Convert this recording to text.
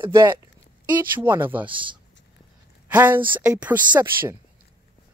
That each one of us has a perception.